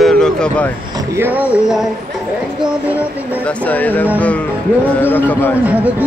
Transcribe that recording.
Rockabye. That's a 11 Rockabye.